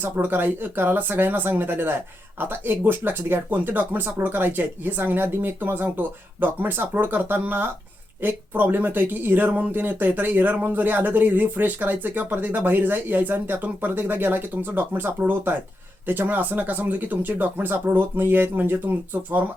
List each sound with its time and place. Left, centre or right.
0.0 s speech: right